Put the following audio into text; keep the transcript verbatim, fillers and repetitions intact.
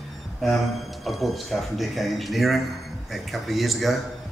Um, I bought this car from D K Engineering a couple of years ago.